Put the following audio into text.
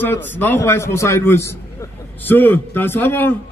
Nachweisbar sein muss. So, das haben wir.